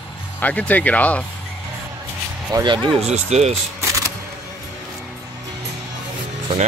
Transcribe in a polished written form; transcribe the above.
I can take it off. All I gotta do is just this. For now.